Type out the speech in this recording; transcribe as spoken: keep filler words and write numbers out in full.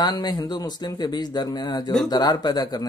में हिंदू मुस्लिम के बीच दरमियान जो दरार पैदा करने।